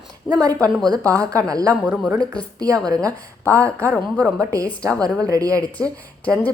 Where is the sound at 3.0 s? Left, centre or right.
Right.